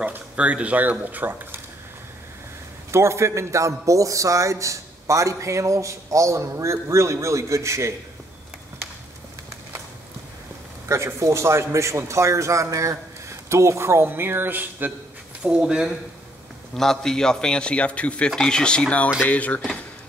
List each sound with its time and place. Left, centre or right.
0.0 s speech: right
2.9 s a man's voice: right
10.9 s a man's voice: right
15.4 s speech: centre
16.7 s speech: centre